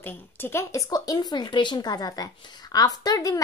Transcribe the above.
हैं, ठीक है, इसको इनफिल्ट्रेशन कहा जाता है। After the